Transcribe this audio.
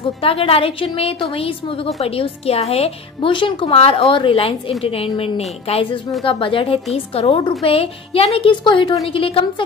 गुप्ता के डायरेक्शन में। तो वहीं इस मूवी को प्रोड्यूस किया है भूषण कुमार और रिलायंस एंटरटेनमेंट ने। गाइस इस मूवी का बजट है 30 करोड़ रुपए, यानी कि इसको हिट होने के लिए कम से